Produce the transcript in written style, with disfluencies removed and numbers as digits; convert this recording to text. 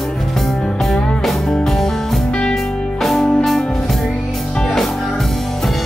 Street.